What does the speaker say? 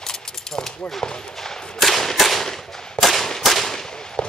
It's kind of.